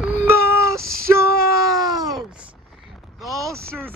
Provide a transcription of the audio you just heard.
Marshals! Marshals.